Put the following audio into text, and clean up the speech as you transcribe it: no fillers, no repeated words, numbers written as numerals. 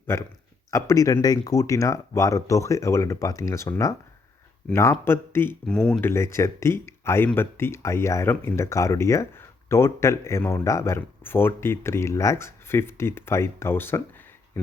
வரும். அப்படி ரெண்டையும் கூட்டினா வார தொகை எவ்வளோன்னு பார்த்தீங்கன்னு சொன்னால் 43,55,000 இந்த காருடைய டோட்டல் அமௌண்ட்டாக வரும். 43,55,000.